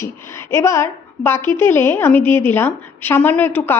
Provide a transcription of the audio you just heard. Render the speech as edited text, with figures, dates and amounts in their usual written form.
এবার বাকি তেলে আমি দিয়ে দিলাম সামান্য একটু।